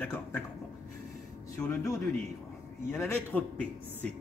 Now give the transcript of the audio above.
D'accord, bon. Sur le dos du livre, il y a la lettre P. C'est